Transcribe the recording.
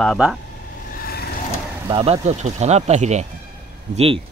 बाबा, बाबा तो सुथना पहिरे हैं जी।